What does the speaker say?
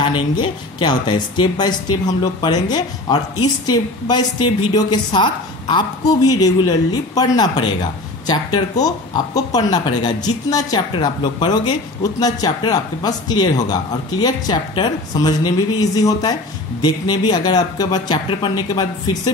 जानेंगे क्या होता है, step by step हम लोग पढ़ेंगे और इस step by step video के साथ आपको भी रेगुलरली पढ़ना पड़ेगा, चैप्टर को आपको पढ़ना पड़ेगा। जितना चैप्टर आप लोग पढ़ोगे उतना चैप्टर आपके पास क्लियर होगा और क्लियर चैप्टर समझने में भी इजी होता है, देखने भी। अगर आपके पास चैप्टर पढ़ने के बाद फिर से।